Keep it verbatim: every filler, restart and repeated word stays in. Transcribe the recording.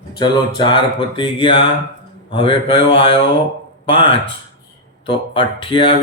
ચલો, ચાર પતી ગયા. હવે કયો આવ્યો? પાંચ. તો અઠ્યાવીસ.